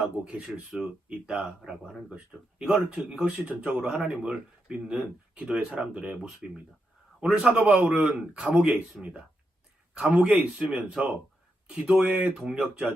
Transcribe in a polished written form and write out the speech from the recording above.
하고 계실 수 있다라고 하는 것이죠. 이것이 전적으로 하나님을 믿는 기도의 사람들의 모습입니다. 오늘 사도 바울은 감옥에 있습니다. 감옥에 있으면서 기도의 동력자.